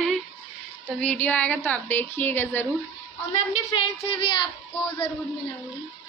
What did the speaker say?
तो वीडियो आएगा तो आप देखिएगा ज़रूर। और मैं अपने फ्रेंड से भी आपको ज़रूर मिलाऊंगी।